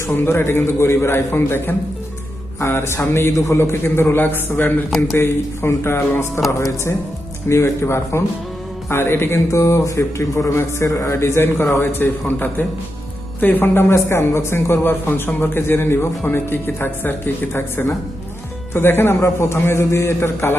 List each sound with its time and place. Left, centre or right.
0.1 s a man's voice: left
4.9 s speech: centre
5.1 s a man's voice: left